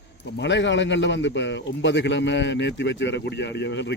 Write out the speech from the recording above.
இப்போ மழை காலங்களில் வந்து இப்போ 9 கிழமை நேர்த்தி வச்சு வரக்கூடிய அடியவர்கள்.